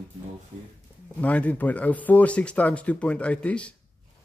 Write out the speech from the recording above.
19.04. 6 times 2.8 is?